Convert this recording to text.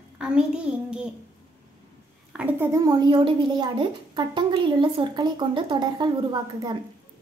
அமைதி எங்கே? அடுத்தது மொழியோடு விளையாடு. கட்டங்களில் உள்ள சொற்களை கொண்டு தொடர்கள் உருவாக்குக.